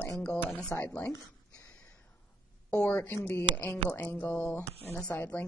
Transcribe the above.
angle, and a side length. Or it can be angle, angle, and a side length.